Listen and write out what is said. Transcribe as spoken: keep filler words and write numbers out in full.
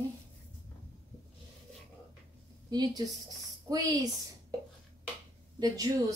You need to squeeze the juice.